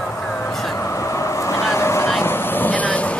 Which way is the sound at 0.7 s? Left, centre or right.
Left.